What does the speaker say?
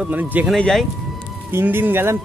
মানে যেখানে যাই 3 দিন গেলাম।